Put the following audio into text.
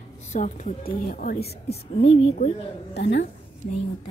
Soft होती है और इसमें भी कोई तना नहीं होता।